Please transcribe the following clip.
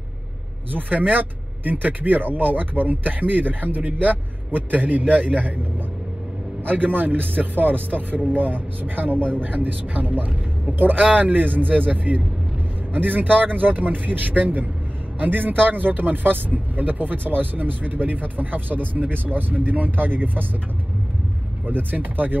So vermehrt den Takbir, Allahu Akbar, und Tahmid, Alhamdulillah, und Tahlil, La ilaha illallah. Allgemein, Al-Istighfar, Astaghfirullah, Subhanallah wa bihamdi, Subhanallah. Und Koran lesen sehr, sehr viel. An diesen Tagen sollte man viel spenden. An diesen Tagen sollte man fasten, weil der Prophet sallallahu alaihi wasallam, es wird überliefert von Hafsa, dass der Nabi sallallahu alaihi wasallam die 9 Tage gefastet hat. Weil der 10. Tag